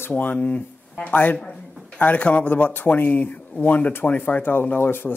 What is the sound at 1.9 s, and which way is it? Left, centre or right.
A man's voice, left.